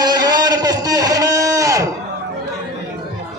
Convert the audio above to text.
वेगवान कुस्ती होणार.